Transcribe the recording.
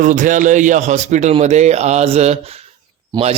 हृदयालय या हॉस्पिटलमध्ये आज माजी.